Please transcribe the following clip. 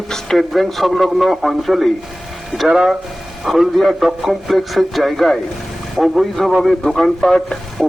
state bank সংলগ্ন অঞ্চলে যারা হলদিয়া ডক কমপ্লেক্সের জায়গায় অবৈধভাবে দোকানপাট ও